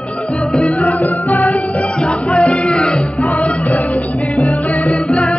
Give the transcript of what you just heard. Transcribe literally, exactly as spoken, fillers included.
تظلم صحيح حبك من غير.